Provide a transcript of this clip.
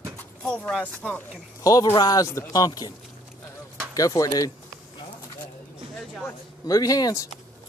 Pulverize the pumpkin. Pulverize the pumpkin. Go for it, dude. Move your hands.